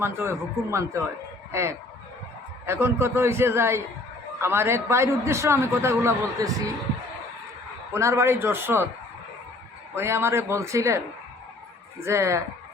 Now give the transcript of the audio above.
মানতে হয়, হুকুম মানতে হয়। এক এখন কথা হয়েছে যাই, আমার এক ভাইয়ের উদ্দেশ্য আমি কথাগুলো বলতেছি। ওনার বাড়ি যশোর। উনি আমারে বলছিলেন যে